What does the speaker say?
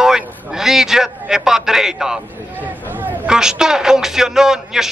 Ligjet e padrejta. Kështu funksionon një.